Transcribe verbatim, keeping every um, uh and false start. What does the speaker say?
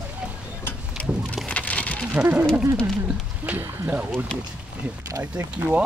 No, we'll get. I think you are.